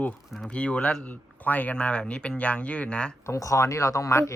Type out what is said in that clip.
หนัง PU แล้วไขว้กันมาแบบนี้เป็นยางยืดนะ ตรงคอนี่เราต้องมัด